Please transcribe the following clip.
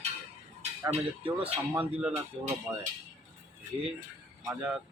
काय म्हणजे तेवढं सन्मान दिलं ना तेवढं बरं आहे. हे माझ्या.